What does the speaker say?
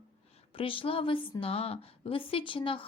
Прийшла весна, лисичина.